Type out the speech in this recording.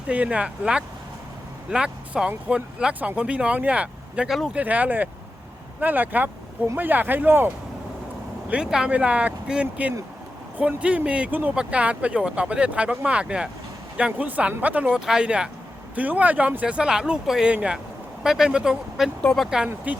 จีนเนี่ยรักสองคนรักสองคนพี่น้องเนี่ยยังกับลูกแท้ๆเลย นั่นแหละครับ ผมไม่อยากให้โลก หรือการเวลากลืนกิน คนที่มีคุณูปการประโยชน์ต่อประเทศไทยมากๆเนี่ยอย่างคุณสันพัฒโนไทยเนี่ยถือว่ายอมเสียสละลูกตัวเองเนี่ยไปเป็นตัวประกันที่